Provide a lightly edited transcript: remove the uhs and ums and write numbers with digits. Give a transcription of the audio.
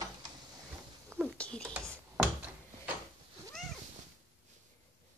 Come on, cuties.